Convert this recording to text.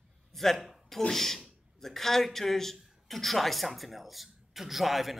that push the characters to try something else, to drive in.